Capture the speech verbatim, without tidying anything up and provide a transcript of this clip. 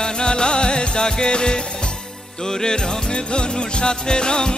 জানালায় জাগে রে, তোরে রং ধনু সাথে রং।